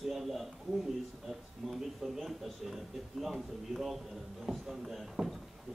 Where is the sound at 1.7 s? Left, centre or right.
Centre.